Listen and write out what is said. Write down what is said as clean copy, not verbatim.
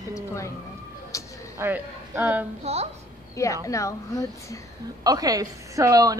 It's playing. All right. Pause? Yeah, no. Okay, so.